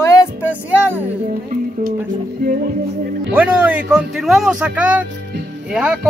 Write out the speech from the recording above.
Especial. Bueno, y continuamos acá. Ya.